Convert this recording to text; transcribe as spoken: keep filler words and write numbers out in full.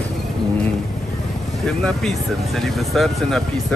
Mm, tym napisem, czyli wystarczy napisać.